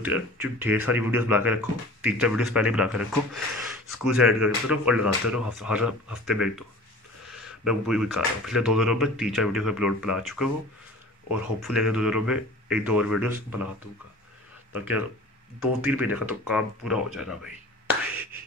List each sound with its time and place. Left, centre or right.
0.0 s speech: centre
15.8 s speech: centre